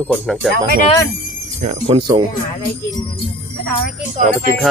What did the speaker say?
ทุกคนหลังจากมาส่ง ไม่เดิน เนี่ยคนส่ง ไปหาอะไรกินกัน ไปหาอะไรกินก่อน เราไปกินข้าว